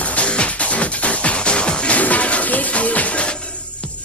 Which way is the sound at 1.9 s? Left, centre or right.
Left.